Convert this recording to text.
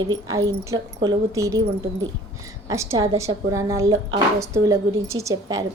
ఆ ఇంట్లో కొలువు తీరి ఉంటుంది. అష్టాదశ పురాణాల్లో ఆ వస్తువుల గురించి చెప్పారు.